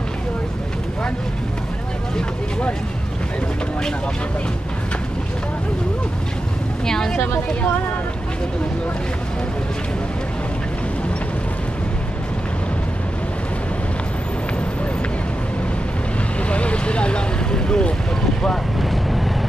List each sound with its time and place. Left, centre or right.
6.9 s vehicle: centre
16.4 s vehicle: left
18.8 s vehicle: centre